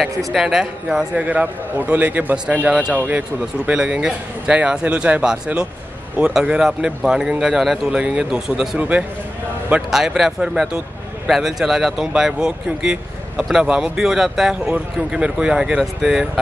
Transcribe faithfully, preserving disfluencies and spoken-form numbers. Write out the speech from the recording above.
Taxi stand है, यहाँ से अगर आप ऑटो लेके बस स्टैंड जाना चाहोगे एक सौ दस रुपये लगेंगे, चाहे यहाँ से लो चाहे बाहर से लो। और अगर आपने बाणगंगा जाना है तो लगेंगे दो सौ दस रुपये। But I prefer, मैं तो पैदल चला जाता हूँ बाय वॉक, क्योंकि अपना वार्म अप भी हो जाता है और क्योंकि मेरे को यहाँ के रास्ते।